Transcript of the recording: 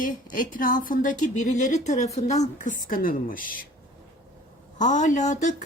Etrafındaki birileri tarafından kıskanılmış. Hala da.